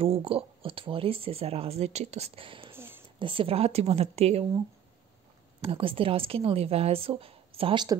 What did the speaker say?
Drugo, otvori se za različitost. Da se vratimo na temu. Ako ste raskinuli vezu, zašto